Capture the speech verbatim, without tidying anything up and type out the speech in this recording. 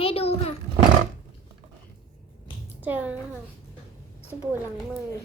ให้ดูค่ะ เจอแล้วค่ะ สบู่ล้างมือ